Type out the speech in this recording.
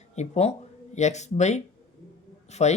இப்போது X by 5.